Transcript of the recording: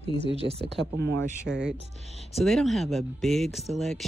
These are just a couple more shirts. So they don't have a big selection.